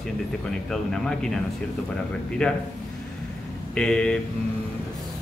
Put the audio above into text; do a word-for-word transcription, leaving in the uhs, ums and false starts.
Paciente esté conectado a una máquina, ¿no es cierto?, para respirar. Eh,